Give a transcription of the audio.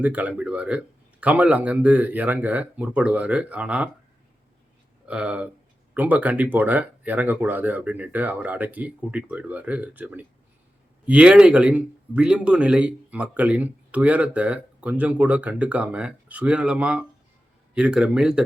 கிளம்பிடுவார். கமல் அங்கேருந்து இறங்க முற்படுவார். ஆனால் ரொம்ப கண்டிப்போட இறங்கக்கூடாது அப்படின்னுட்டு அவரை அடக்கி கூட்டிகிட்டு போயிடுவார் ஜெமினி. ஏழைகளின் விளிம்பு நிலை மக்களின் துயரத்தை கொஞ்சம் கூட கண்டுக்காம சுயநலமாக இருக்கிற மேல்தட்டு.